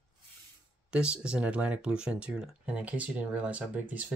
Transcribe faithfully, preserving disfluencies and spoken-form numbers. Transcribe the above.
This is an Atlantic bluefin tuna, and in case you didn't realize how big these fish